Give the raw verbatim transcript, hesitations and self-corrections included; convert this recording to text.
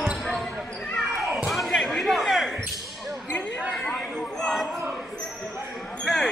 Okay, get in there. Get in there. What? Hey.